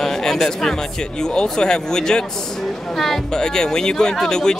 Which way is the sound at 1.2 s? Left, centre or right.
Centre.